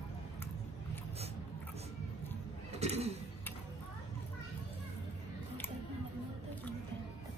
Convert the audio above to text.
ទៅអ្នកមើលទៅខ្ញុំតែទឹក។